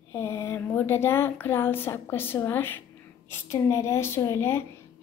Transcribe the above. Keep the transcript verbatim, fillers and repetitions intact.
Ee, burada da kral şapkası var. Üstünde de şöyle.